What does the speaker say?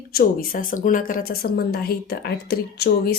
24 असं गुणाकाराचा संबंध आहे. इथं 8 त्रिक 24.